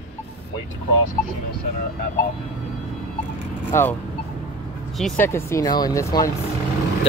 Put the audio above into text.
Wait to cross Casino Center at Ogden. Oh. She said casino, and this one's.